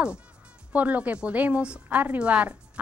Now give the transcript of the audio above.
Por lo que podemos arribar.